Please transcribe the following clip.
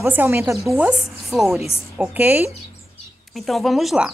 Você aumenta duas flores, ok? Então, vamos lá.